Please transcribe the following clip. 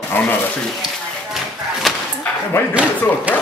I don't know, that shit. Hey, why you doing it so aggressive?